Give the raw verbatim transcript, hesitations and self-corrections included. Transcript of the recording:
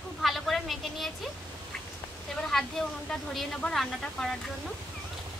খুব ভালো করে মেখে নিয়েছি। এবার হাত দিয়ে উনুনটা ধরিয়ে নেবো রান্নাটা করার জন্য।